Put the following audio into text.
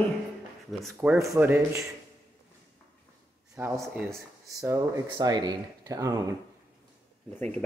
For the square footage, this house is so exciting to own and to think about.